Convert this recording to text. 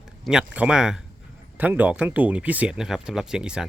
ยัดเข้ามา ทั้งดอกทั้งตู้นี่พิเศษนะครับสำหรับเสียงอีสาน